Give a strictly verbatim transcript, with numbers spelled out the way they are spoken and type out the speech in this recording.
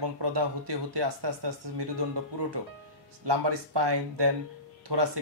এবং প্রদাহ হতে হতে আস্তে আস্তে আস্তে মেরুদণ্ড পুরোটো, লাম্বার স্পাইন, দেন থোরাসিক।